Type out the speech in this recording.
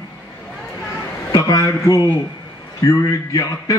तपाईहरूको यो यज्ञ अत्यन्त।